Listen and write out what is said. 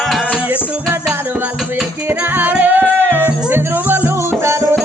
ఎత్తుగడ్డాలు వాళ్ళు ఎక్కినారే ఎదురు వాళ్ళు తాను.